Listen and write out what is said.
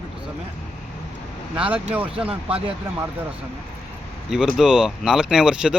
ಸ್ವಾಮಿ, 4ನೇ ವರ್ಷ ನಾನು ಪಾದಯಾತ್ರೆ ಮಾಡ್ತಾ ಇರೋ ಸ್ವಾಮಿ. ಇವರದ್ದು 4ನೇ ವರ್ಷದ.